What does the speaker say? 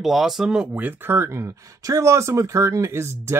Blossom with Curtain. Cherry Blossom with Curtain is